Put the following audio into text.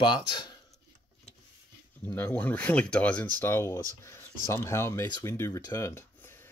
But no one really dies in Star Wars. Somehow Mace Windu returned.